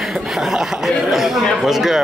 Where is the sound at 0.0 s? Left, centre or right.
Centre.